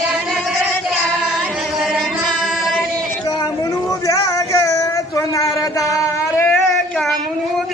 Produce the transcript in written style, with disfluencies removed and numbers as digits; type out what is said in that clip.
कामून उभ्या ग सोनारदारे, कामून.